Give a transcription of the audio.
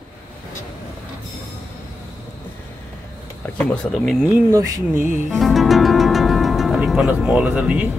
Aqui, moçada, o menino chinês tá limpando as molas ali.